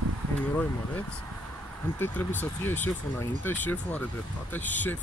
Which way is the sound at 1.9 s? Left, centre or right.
Centre.